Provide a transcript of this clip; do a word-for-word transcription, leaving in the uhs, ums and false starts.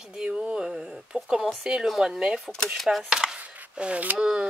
Vidéo euh, pour commencer le mois de mai, il faut que je fasse euh, mon